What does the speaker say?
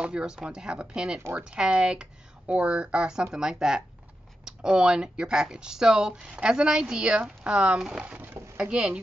Of yours want to have a pennant or tag or something like that on your package. So as an idea, again, you